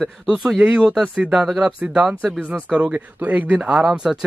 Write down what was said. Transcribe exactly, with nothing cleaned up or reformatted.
दोस्तों यही होता है सिद्धांत। अगर आप सिद्धांत से बिजनेस करोगे तो एक दिन आराम से अच्छे।